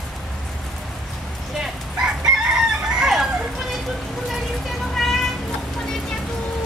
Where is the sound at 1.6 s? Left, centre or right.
Centre.